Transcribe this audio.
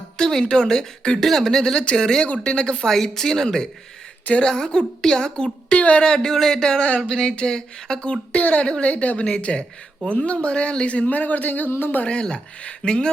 10 minute കൊണ്ട് കിട്ടില്ല. പിന്നെ ഇതിലെ ചെറിയ കുട്ടീനൊക്കെ ഫൈറ്റ് സീനുണ്ട്. ചെറിയ ആ കുട്ടി വരെ അടിപൊളിയായിട്ടാണ് അഭിനയിച്ചേ. ആ കുട്ടി വരെ അടിപൊളിയായിട്ട് അഭിനയിച്ചേ. ഒന്നും പറയാനില്ല ഈ സിനിമേനെ കുറിച്ച്, എനിക്ക് ഒന്നും പറയാനില്ല. നിങ്ങൾ.